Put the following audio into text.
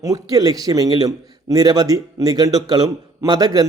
മുഖ്യ ലക്ഷ്യമെങ്കിലും നിരവധി നിഘണ്ടുക്കളും മതഗ്രന്ഥ.